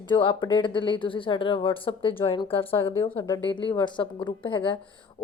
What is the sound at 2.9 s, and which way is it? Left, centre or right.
A woman's voice, centre.